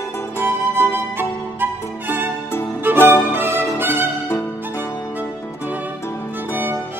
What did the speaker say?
(no speech)